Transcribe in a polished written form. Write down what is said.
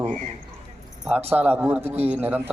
పాఠశాల అభివృద్ధికి నిరంతరం.